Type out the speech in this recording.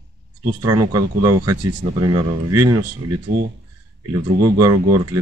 в ту страну, куда вы хотите, например, в Вильнюс, в Литву или в другой город.